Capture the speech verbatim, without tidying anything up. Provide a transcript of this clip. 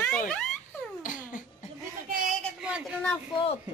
Estoy. Yo pienso que es que tú me vas a tirar una foto.